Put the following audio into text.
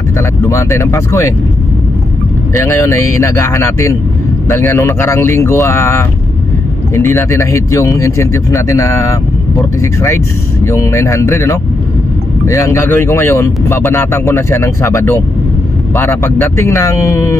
Talaga dumaan tayo ng Pasko eh. Kaya ngayon ay inagahan natin. Dahil nga nung nakarang linggo hindi natin na-hit yung incentives natin na 46 rides, yung 900 ano. Kaya ang gagawin ko ngayon, babanatan ko na siya ng Sabado para pagdating ng